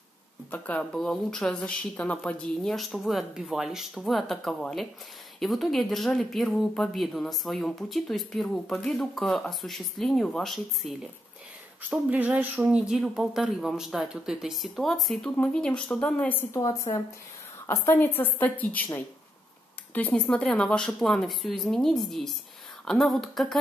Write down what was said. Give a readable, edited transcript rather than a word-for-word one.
Такая была лучшая защита нападения, что вы отбивались, что вы атаковали. И в итоге одержали первую победу на своем пути, то есть первую победу к осуществлению вашей цели. Что в ближайшую неделю-полторы вам ждать от этой ситуации? И тут мы видим, что данная ситуация останется статичной. То есть, несмотря на ваши планы все изменить здесь, она вот какая